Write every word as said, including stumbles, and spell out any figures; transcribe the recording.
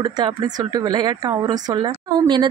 கொடுத்த அப்படின்னு சொல்லிட்டு விளையாட்டம் அவரும் சொல்ல, என்ன.